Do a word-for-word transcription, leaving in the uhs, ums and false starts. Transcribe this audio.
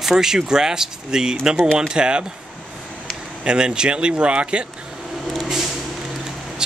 First you grasp the number one tab and then gently rock it.